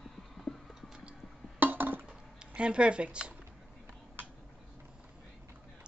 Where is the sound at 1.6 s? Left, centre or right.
Right.